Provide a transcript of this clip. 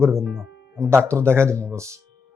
করবেন না, আমি ডাক্তার দেখাই দিব বাস।